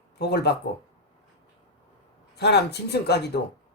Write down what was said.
복을 받고 사람 짐승까지도.